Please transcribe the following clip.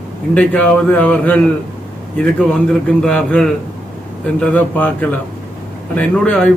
இன்றைக்காவது அவர்கள் இதுக்கு வந்திருக்கின்றார்கள் என்றதை பார்க்கலாம். ஆனால் என்னுடைய